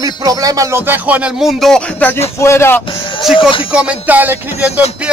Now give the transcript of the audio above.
Mis problemas los dejo en el mundo de allí fuera. Psicótico mental escribiendo en pie.